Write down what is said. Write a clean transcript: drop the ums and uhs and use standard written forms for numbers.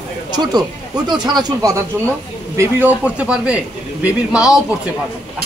ছোট, ওইটাও ছানা চুল বাঁধার জন্য বেবিরাও পড়তে পারবে, বেবির মাও পড়তে পারবে।